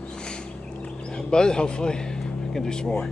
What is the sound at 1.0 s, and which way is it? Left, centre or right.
Vehicle, centre.